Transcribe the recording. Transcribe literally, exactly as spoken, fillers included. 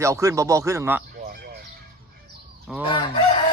เอาขึ้นบ่บ่ขึ้นหรอกเนาะ โอ้ย